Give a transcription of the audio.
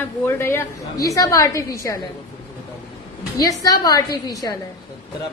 Gold है या ये सब आर्टिफिशियल है, ये सब आर्टिफिशियल है।